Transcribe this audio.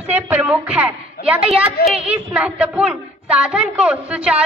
से प्रमुख है। यातायात के इस महत्वपूर्ण साधन को सुचारू।